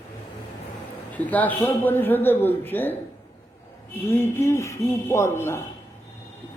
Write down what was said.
শ্বেতাশ্বতর উপনিষদে বলছেন দুইটি সুপর্ণা।